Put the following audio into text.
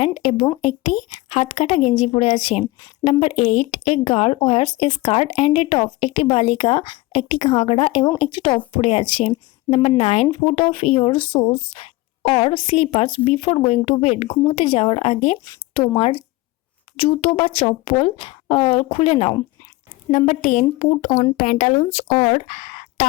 এবং একটি হাত কাটা গেঞ্জি পরে আছে। Number 8, a girl wears a skirt and a top. একটি বালিকা একটি ঘাগরা এবং একটি টপ পরে আছে। Number 9, put off your shoes or slippers before going to bed. ঘুমোতে যাওয়ার আগে তোমার জুতো বা চপ্পল খুলে নাও। Number 10, put on pantaloons or